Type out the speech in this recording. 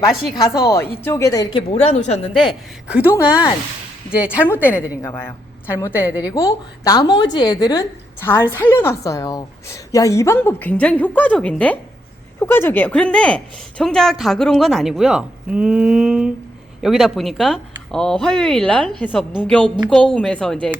맛이 가서 이쪽에다 이렇게 몰아놓으셨는데 그동안 이제 잘못된 애들인가 봐요. 잘못된 애들이고 나머지 애들은 잘 살려놨어요. 야, 이 방법 굉장히 효과적인데? 효과적이에요. 그런데 정작 다 그런 건 아니고요. 여기다 보니까 화요일 날 해서 무거움에서 이제.